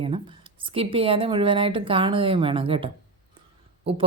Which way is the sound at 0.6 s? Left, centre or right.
Centre.